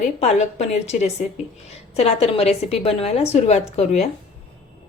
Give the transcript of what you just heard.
पालक पनीरची रेसिपी. चला तर मग रेसिपी बनवायला सुरुवात करूया.